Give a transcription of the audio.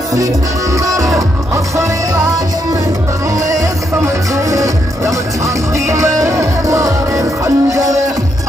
सिकंदर असली राज में तन्ने समझूं, जब छाती में मारे खंजर।